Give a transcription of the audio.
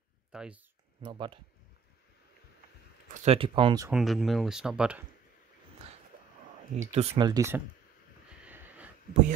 That is not bad. For £30, 100 ml, it's not bad. It does smell decent. But yeah.